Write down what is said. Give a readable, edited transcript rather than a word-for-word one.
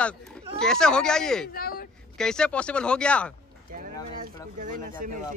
कैसे हो गया ये, कैसे पॉसिबल हो गया?